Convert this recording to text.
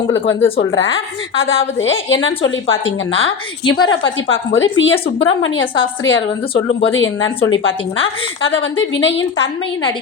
உங்களுக்கு வந்து சொல்கிறேன். அதாவது என்னன்னு சொல்லி பார்த்தீங்கன்னா, இவரை பற்றி பார்க்கும்போது PS Subramaniya சாஸ்திரியார் வந்து சொல்லும்போது என்னன்னு சொல்லி பார்த்தீங்கன்னா, அதை வந்து வினையின் தன்மையின்